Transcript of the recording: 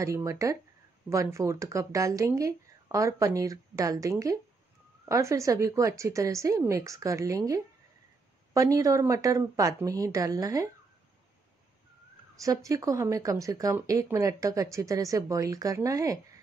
हरी मटर 1/4 कप डाल देंगे और पनीर डाल देंगे और फिर सभी को अच्छी तरह से मिक्स कर लेंगे। पनीर और मटर बाद में ही डालना है। सब्जी को हमें कम से कम 1 मिनट तक अच्छी तरह से बॉईल करना है।